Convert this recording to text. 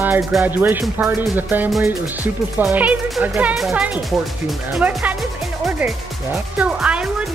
My graduation party as a family, it was super fun. Hey, this is kind of funny. I got the best support team ever. We're kind of in order. Yeah. So I would